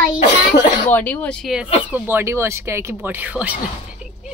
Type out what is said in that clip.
Body wash ही है, इसको body wash क्या है कि बॉडी वॉश।